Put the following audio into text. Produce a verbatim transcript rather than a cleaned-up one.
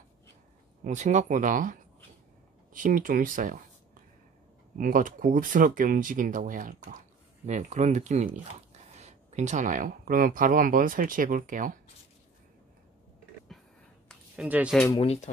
뭐 생각보다 힘이 좀 있어요. 뭔가 고급스럽게 움직인다고 해야 할까. 네, 그런 느낌입니다. 괜찮아요. 그러면 바로 한번 설치해 볼게요. 현재 제 모니터.